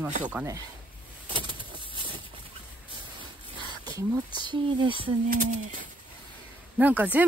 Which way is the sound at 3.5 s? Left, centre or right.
Centre.